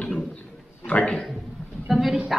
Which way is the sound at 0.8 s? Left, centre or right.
Centre.